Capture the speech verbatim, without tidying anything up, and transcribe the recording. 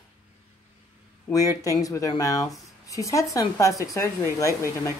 Weird things with her mouth. She's had some plastic surgery lately to make